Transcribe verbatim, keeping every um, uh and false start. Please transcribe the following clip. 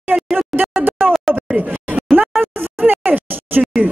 люди добрі, нас знищують.